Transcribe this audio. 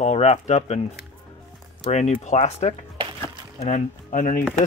All wrapped up in brand new plastic. And then underneath this